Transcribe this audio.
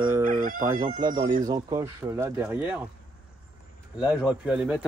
Par exemple là, dans les encoches là derrière, là j'aurais pu aller mettre